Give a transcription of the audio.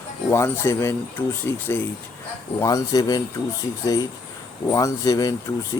17268, 17268, 172 6।